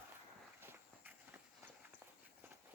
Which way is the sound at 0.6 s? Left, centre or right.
Right.